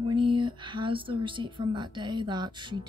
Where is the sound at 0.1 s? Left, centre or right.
Centre.